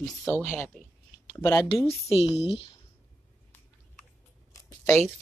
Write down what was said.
Be so happy. But I do see faith.